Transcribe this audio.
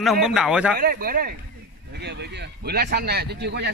Nó không bấm đầu hay sao? Bưởi đây, bưởi đây. Bưởi lá xanh nè chứ chưa có.